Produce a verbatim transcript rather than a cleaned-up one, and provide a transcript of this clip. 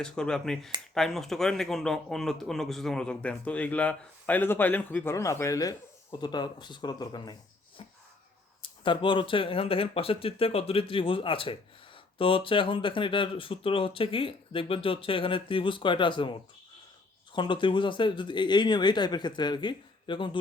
করবে, আপনি টাইম নষ্ট করেন নাকি অন্য অন্য অন্য কিছুতে মনোযোগ দেন। তো এগুলা পাইলে তো পাইলেন, খুবই ভালো, না পাইলে অতটা আফসোস করার দরকার নেই। তারপর হচ্ছে এখানে দেখেন পাশের চিত্রে কতটি ত্রিভুজ আছে। তো হচ্ছে এখন দেখেন এটার সূত্র হচ্ছে কি, দেখবেন যে হচ্ছে এখানে ত্রিভুজ কয়টা আছে, মোট খণ্ড ত্রিভুজ আছে। যদি এই নিয়ম এই টাইপের ক্ষেত্রে আর কি এরকম।